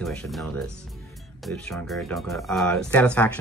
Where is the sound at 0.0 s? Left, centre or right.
Centre.